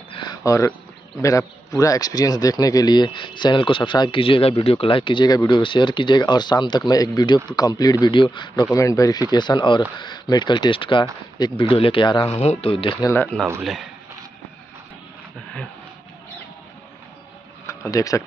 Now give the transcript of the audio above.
और मेरा पूरा एक्सपीरियंस देखने के लिए चैनल को सब्सक्राइब कीजिएगा, वीडियो को लाइक कीजिएगा, वीडियो को शेयर कीजिएगा। और शाम तक मैं एक video, complete video document verification और मेडिकल टेस्ट का एक वीडियो लेके आ रहा हूँ, तो देखने ना भूलें। देख सकते।